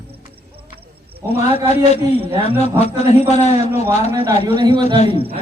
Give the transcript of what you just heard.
હું મહાકાળી હતી, એમને ભક્ત નહીં બનાય, એમનો વાર ને દાઢીઓ નહીં વધારી.